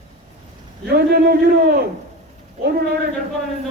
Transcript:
연예노기는 오늘 안에 결판을.